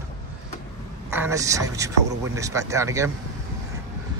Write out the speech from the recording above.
And as I say, we just put all the windows back down again.